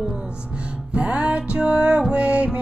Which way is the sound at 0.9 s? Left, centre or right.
Right.